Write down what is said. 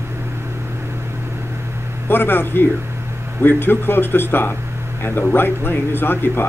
What about here? We're too close to stop, and the right lane is occupied.